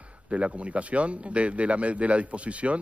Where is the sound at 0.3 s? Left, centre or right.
Right.